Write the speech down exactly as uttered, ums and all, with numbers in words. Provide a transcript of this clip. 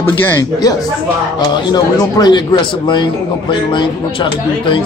Game. Yes. Uh, you know, we're gonna play the aggressive lane. We're gonna play the lane. We're gonna try to do things.